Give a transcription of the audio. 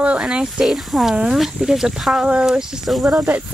And I stayed home because Apollo is just a little bit